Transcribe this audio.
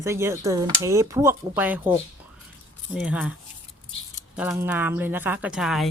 ซะเยอะเกินเทพวกลงไปหก นี่ค่ะ กำลังงามเลยนะคะ กระชาย